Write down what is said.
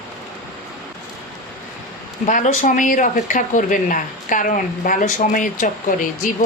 ভালো সময়ের অপেক্ষা করবেন না, কারণ ভালো সময়ের চক্করে জীবন।